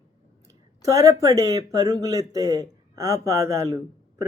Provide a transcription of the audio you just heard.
త్వరపడే పరుగులెత్తే ఆ పాదాలు.